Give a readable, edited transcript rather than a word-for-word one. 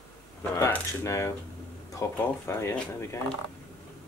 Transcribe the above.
The back should now pop off. Oh yeah, there we go.